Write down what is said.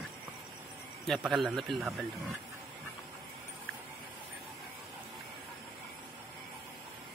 Ya pakalanda pil lapel.